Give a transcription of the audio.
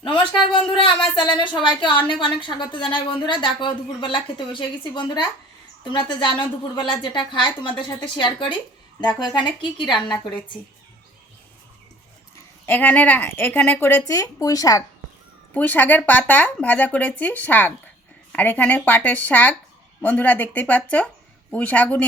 নমস্কার বন্ধুরা, আমার চ্যানেলে সবাইকে অনেক অনেক স্বাগত জানাই। বন্ধুরা দেখো, দুপুরবেলা খেতে বসে গেছি। বন্ধুরা তোমরা তো জানো দুপুরবেলা যেটা খায় তোমাদের সাথে শেয়ার করি। দেখো এখানে কি কি রান্না করেছি। এখানে করেছি পুঁই শাক, পুঁই শাকের পাতা ভাজা করেছি শাক, আর এখানে পাটের শাক। বন্ধুরা দেখতেই পাচ্ছ পুঁই শাকও।